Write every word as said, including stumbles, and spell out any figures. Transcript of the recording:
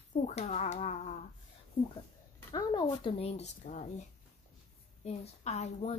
Hookah. Hookah. I don't know what the name this guy is. I want.